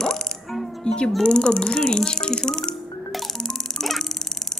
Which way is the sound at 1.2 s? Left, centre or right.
Left.